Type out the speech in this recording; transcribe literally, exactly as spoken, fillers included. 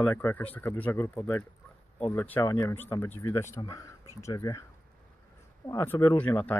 Daleko jakaś taka duża grupa odleciała, nie wiem, czy tam będzie widać tam przy drzewie. No, a sobie różnie latają.